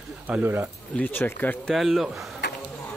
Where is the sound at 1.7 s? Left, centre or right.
Centre.